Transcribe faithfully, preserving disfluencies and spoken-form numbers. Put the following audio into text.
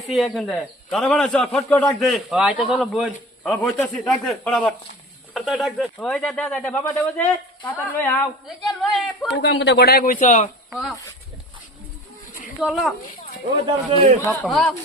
একজন দে। কারে বাড়াইছ? ফট করে ডাক দে। ও আইতে চলো বোন। হ্যাঁ, বইতাছি, ডাক দে ফটাফট, তাড়াতাড়ি ডাক দে। ওই যে দে দে বাবা দেবো যে তাড়াতাড়ি লই আও। এই যে লই। ও কাম করতে গোড়ায় কইছ। চলো। ও দাঁড় দে। হ্যাঁ।